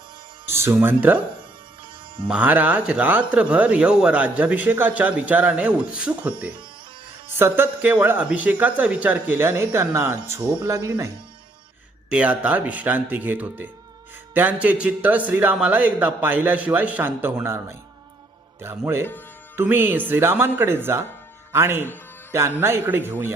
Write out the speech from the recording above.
सुमंत्र, महाराज रात्रभर यौव राज्याभिषेकाच्या विचाराने उत्सुक होते. सतत केवळ अभिषेकाचा विचार केल्याने त्यांना झोप लागली नाही. ते आता विश्रांती घेत होते. त्यांचे चित्त श्रीरामाला एकदा पाहिल्याशिवाय शांत होणार नाही. त्यामुळे तुम्ही श्रीरामांकडे जा आणि त्यांना इकडे घेऊन या.